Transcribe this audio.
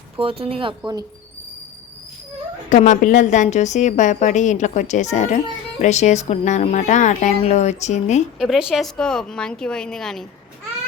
పోతుందిగా పోని. ఇంకా మా పిల్లలు దాన్ని చూసి భయపడి ఇంట్లోకి వచ్చేసారు. బ్రష్ చేసుకుంటున్నాను అనమాట. ఆ టైంలో వచ్చింది. బ్రష్ చేసుకో, మంకీ పోయింది కానీ.